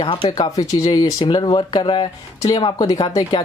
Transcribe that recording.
यहाँ पे काफ़ी चीज़ें ये सिमिलर वर्क कर रहा है। चलिए हम आपको दिखाते हैं क्या।